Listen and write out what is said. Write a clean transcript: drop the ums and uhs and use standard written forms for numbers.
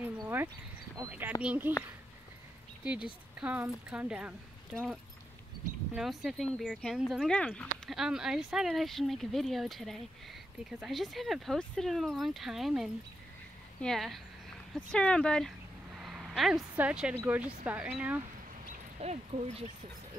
Anymore. Oh my god, Binky. Dude, just calm down. Don't, no sniffing beer cans on the ground. I decided I should make a video today because I just haven't posted in a long time, and yeah. Let's turn around, bud. I'm such at a gorgeous spot right now. Look how gorgeous this is.